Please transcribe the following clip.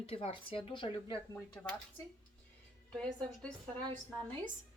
Мультиварці. Я дуже люблю, як в мультиварці, то я завжди стараюсь на низ.